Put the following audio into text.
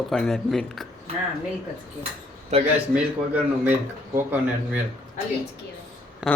Coconut milk. ના, milk જ કે. તો ગાઈસ, મિલ્ક વગરનું milk, coconut milk. ઈ જ કહેવાય.